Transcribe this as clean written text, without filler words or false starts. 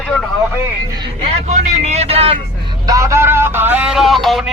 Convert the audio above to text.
হবে, এখনই নিয়ে দেন দাদারা, ভাইয়েরা, বোনেরা।